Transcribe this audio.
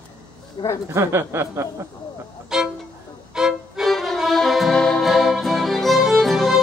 Round two.